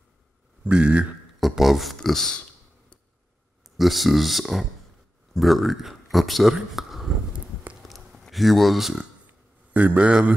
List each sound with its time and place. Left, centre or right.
0.7 s speech: centre
1.6 s a sound: centre
2.0 s speech: centre
3.6 s speech: centre
7.8 s a sound: centre
9.8 s a man's voice: right